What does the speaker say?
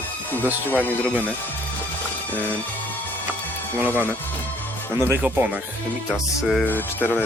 Dosyć ładnie zrobione. Malowane. Na nowych oponach. Mitas 4.